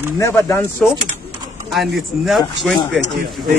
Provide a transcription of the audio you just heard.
Never done so, and it's not going to be achieved today.